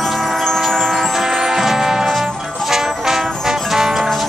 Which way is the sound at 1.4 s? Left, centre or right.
Centre.